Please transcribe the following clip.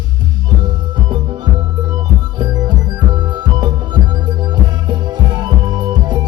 (no speech)